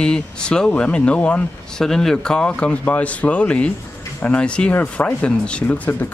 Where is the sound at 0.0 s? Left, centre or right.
Centre.